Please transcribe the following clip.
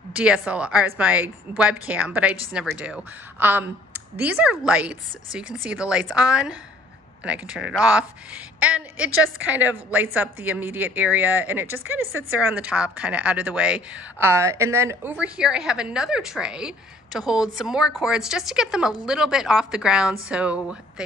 DSLR, as my webcam, but I just never do. These are lights, so you can see the lights on, and I can turn it off, and it just kind of lights up the immediate area, and it just kind of sits there on the top, kind of out of the way. And then over here, I have another tray to hold some more cords just to get them a little bit off the ground so